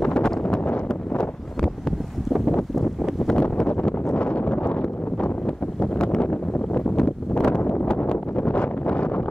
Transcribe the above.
(no speech)